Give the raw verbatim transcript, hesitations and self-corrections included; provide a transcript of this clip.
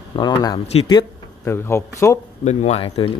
Nó, nó làm chi tiết từ hộp xốp bên ngoài, từ những.